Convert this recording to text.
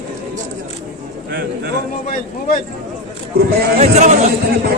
कृपया.